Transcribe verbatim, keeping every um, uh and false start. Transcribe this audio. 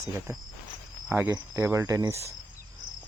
ಸಿಗುತ್ತೆ. ಹಾಗೆ table tennis.